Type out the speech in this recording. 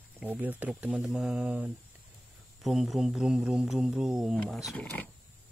Mobil truk teman-teman. Brum brum brum brum brum brum masuk.